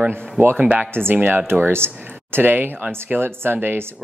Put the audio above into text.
Welcome back to Z-Man Outdoors. Today on Skillet Sundays,